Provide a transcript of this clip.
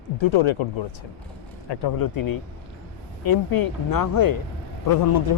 দুটো রেকর্ড করেছেন। একটা হলো তিনি এমপি না হয়ে প্রধানমন্ত্রী।